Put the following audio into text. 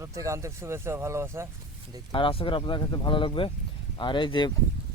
থেকে আন্তরিক শুভেচ্ছা ও ভালোবাসা। আর আশা করি আপনার কাছে ভালো লাগবে। আর এই যে।